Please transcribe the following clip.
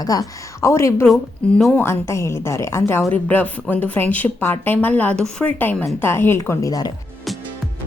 ಅವರಿಬ್ಬರು ನೋ ಅಂತ ಹೇಳಿದ್ದಾರೆ. ಅಂದರೆ ಅವರಿಬ್ಬರ ಒಂದು friendship part time ಅಲ್ಲ, ಅದು ಫುಲ್ ಟೈಮ್ ಅಂತ ಹೇಳ್ಕೊಂಡಿದ್ದಾರೆ.